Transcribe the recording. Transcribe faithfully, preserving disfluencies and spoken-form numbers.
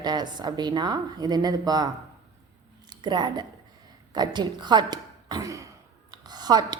அப்படின்னா இது என்னதுப்பா? கிராடல், கட்டில். Hut, hut.